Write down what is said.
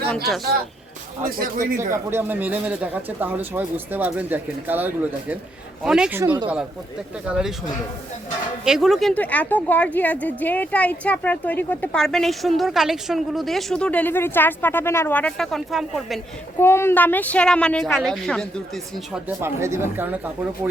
50। আর প্রত্যেকটা কাপড়ই আমরা মেলে মেলে দেখাচ্ছে, তাহলে সবাই বুঝতে পারবেন। দেখেন কালারগুলো দেখেন, অনেক সুন্দর। কালার, প্রত্যেকটা কালারই সুন্দর। এগুলো কিন্তু এত গর্জিয়াস যে যেটা ইচ্ছা আপনারা তৈরি করতে পারবেন এই সুন্দর কালেকশনগুলো দিয়ে। শুধু ডেলিভারি চার্জ পাঠাবেন আর অর্ডারটা কনফার্ম করবেন। কম দামে সেরা মানের কালেকশন। যারা নেবেন দ্রুত স্ক্রিনশট দিয়ে পাঠিয়ে দিবেন, কারণ কাপড়ের।